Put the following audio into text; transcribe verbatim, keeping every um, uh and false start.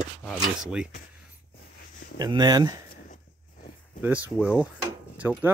obviously. And then this will tilt down.